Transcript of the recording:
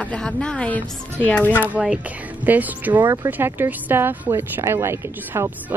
Have to have knives. So yeah, we have like this drawer protector stuff, which I like. It just helps.